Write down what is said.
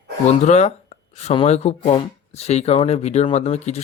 বন্ধুরা, সময় খুব কম, সেই কারণে ভিডিওর মাধ্যমে কিছু।